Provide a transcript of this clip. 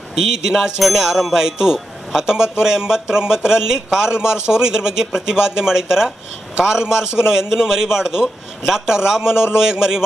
ಈ ದಿನಾಚರಣೆ ಆರಂಭ ಆಯಿತು. 1989ರಲ್ಲಿ ಕಾರ್ಲ್ ಮಾರ್ಕ್ಸ್ ಅವರು ಇದ್ರ ಬಗ್ಗೆ ಪ್ರತಿಪಾದನೆ ಮಾಡಿದ್ದಾರೆ. ಕಾರ್ಲ್ ಮಾರ್ಕ್ಸ್ಗೂ ನಾವು ಎಂದೂ ಮರಿಬಾರ್ದು, ಡಾಕ್ಟರ್ ರಾಮ್ ಮನೋಹರ್ ಲೋಹಿಯಾಗೆ ಮರಿಬಾರ್ದು.